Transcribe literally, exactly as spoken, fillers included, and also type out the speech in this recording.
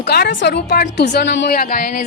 ओंकार स्वरूपा तुझं नमो या गायने.